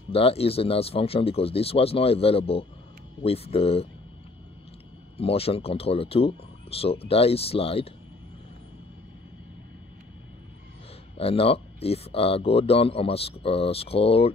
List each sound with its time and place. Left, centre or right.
0.1 s speech: left
5.1 s speech: left
11.1 s speech: left